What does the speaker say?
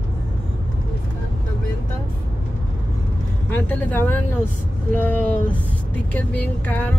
Ahí están las ventas. Antes les daban los tickets bien caros.